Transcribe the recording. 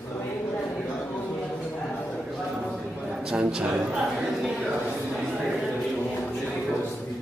Chan chan.